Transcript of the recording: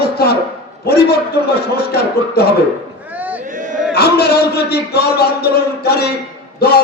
ব্যবস্থার পরিবর্তন বা সংস্কার করতে হবে। আমরা রাজনৈতিক দল বা আন্দোলনকারী দল।